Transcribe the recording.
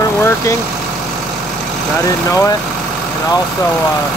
Working. I didn't know it. And also